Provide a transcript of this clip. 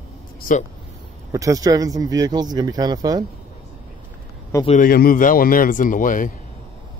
So, we're test driving some vehicles. It's going to be kind of fun. Hopefully they can move that one there that's in the way.